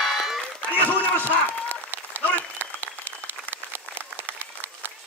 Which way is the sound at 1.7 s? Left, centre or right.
Right.